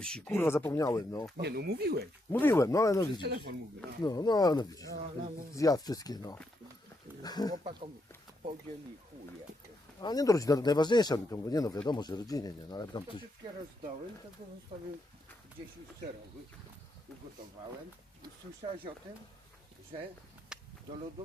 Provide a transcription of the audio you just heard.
Wsi, kurwa, zapomniałem, no. Nie no, mówiłeś. Mówiłem, no ale no widzisz. Telefon mówił. No widzisz. No. Zjadł wszystkie, no. Chłopakom podzieli chuje. A nie, no rodzina to najważniejsza, tylko mówię, nie no wiadomo, że rodzinie, nie, no ale tam coś. To wszystkie rozdałem, tego zostawiłem 10 serowych. Ugotowałem. I słyszałeś o tym, że do lodówki.